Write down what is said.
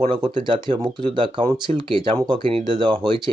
করতে জাতীয় মুক্তিযোদ্ধা কাউন্সিলকে জামুকাকে নির্দেশ দেওয়া হয়েছে।